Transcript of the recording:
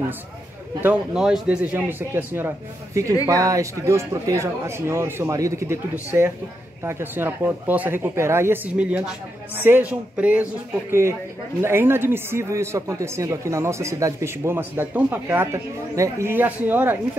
Então nós desejamos que a senhora fique em paz, que Deus proteja a senhora, o seu marido, que dê tudo certo, tá? Que a senhora possa recuperar e esses meliantes sejam presos, porque é inadmissível isso acontecendo aqui na nossa cidade de Peixe-Boi, uma cidade tão pacata, né? E a senhora,